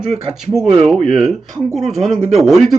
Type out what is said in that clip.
나중에 같이 먹어요. 예. 참고로 저는 근데 월드.